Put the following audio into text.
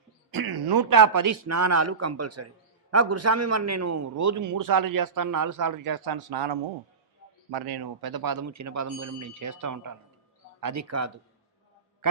110 స్నానాలు కంపల్సరీ. గురుస్వామి, మరి నేను రోజు 3 సార్లు చేస్తాను, 4 సార్లు చేస్తాను స్నానము, మరి నేను పెద్ద పాదము చిన్న పాదము పోయినప్పుడు నేను చేస్తూ ఉంటాను. అది కాదు.